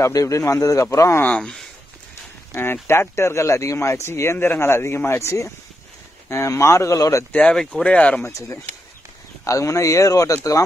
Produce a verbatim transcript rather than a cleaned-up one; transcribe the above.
அப்படி இப்படின்னு வந்ததுக்கப்புறம் டிராக்டர்கள் அதிகமாகிடுச்சு, இயந்திரங்கள் அதிகமாகிடுச்சு, மாடுகளோட தேவை குறைய ஆரம்பிச்சது. அதுக்கு முன்னே ஏர் ஓட்டத்துக்கெல்லாம்.